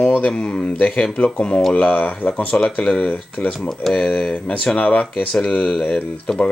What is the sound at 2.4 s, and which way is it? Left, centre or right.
Speech, centre.